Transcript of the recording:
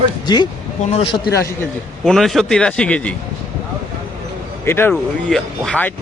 জি, 1583 KG. 1583 KG. এটার height.